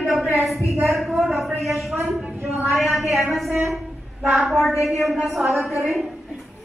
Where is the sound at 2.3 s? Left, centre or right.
Right.